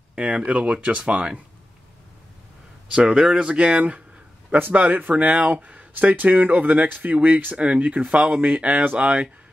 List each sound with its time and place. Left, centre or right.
0.1 s a sound: right
0.6 s speech: right
2.9 s speech: right
4.6 s speech: right; by 9.3 s centre